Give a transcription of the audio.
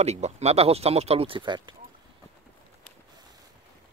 Már behoztam most a Lucifert.